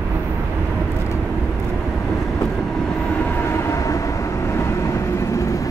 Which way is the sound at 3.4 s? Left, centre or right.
Left.